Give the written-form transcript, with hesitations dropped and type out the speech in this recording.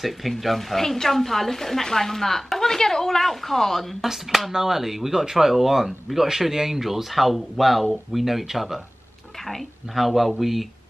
Sick pink jumper. Pink jumper, look at the neckline on that. I want to get it all out, Con. That's the plan now, Ellie. We got to try it all on. We got to show the angels how well we know each other. Okay. And how well we